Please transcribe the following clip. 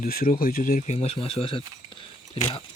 दुसरो खयचो तरी फेमस मासो असा तरी.